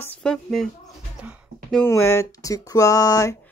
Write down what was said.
For me, nowhere to cry.